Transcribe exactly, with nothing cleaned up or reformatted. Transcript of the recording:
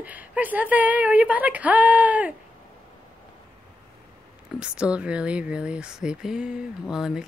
Or something, or you bought a car. I'm still really, really sleepy while I'm making.